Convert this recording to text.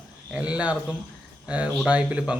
എല്ലാവർക്കും ഉടായിപ്പിൽ.